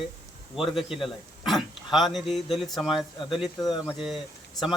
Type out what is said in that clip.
वर्ग केलेला आहे. हा निधी दलित समाज, दलित म्हणजे समाज.